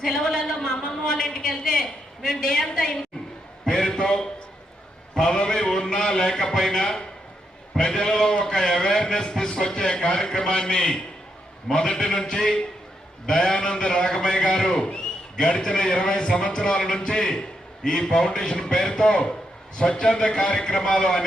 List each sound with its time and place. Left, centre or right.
0.0 s a man's voice: centre
3.7 s a sound: left
5.1 s a man's voice: centre